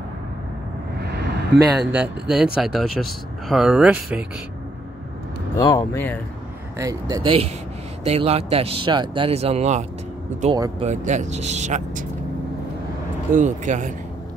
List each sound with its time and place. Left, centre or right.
1.0 s vehicle: right
2.0 s speech: centre
5.6 s speech: centre
6.8 s speech: centre
10.9 s speech: right
13.3 s speech: right